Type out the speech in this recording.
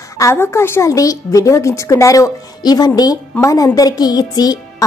అవకాశాల్ని వినియోగించుకున్నారు. ఇవన్నీ మనందరికీ ఇచ్చి.